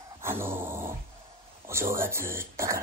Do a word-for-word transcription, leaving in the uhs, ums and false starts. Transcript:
あのー、お正月だから。